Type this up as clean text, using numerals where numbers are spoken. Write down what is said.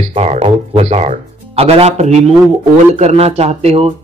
Bar Alt plus R. अगर आप remove all करना चाहते हो।